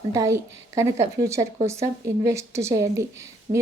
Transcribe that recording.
ఉంటాయి. కనుక ఫ్యూచర్ కోసం ఇన్వెస్ట్ చేయండి.